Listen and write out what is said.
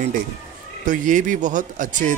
तो ये भी बहुत अच्छे।